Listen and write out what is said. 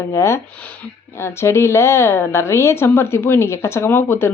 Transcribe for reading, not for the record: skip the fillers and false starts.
செடியில் நிறைய செம்பருத்தி பூ இன்றைக்கி எக்கச்சக்கமாக பூத்து.